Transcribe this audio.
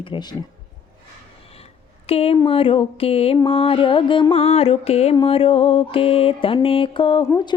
કૃષ્ણ. કેમ રોકે માર્ગ મારો, કેમ રોકે, તને કહું છું.